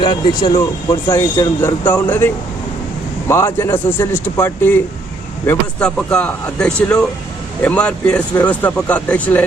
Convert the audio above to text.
దీక్షలు కొనసాగించడం జరుగుతూ ఉన్నది. మహాజన సోషలిస్ట్ పార్టీ వ్యవస్థాపక అధ్యక్షులు, ఎంఆర్పిఎస్ వ్యవస్థాపక అధ్యక్షులైన.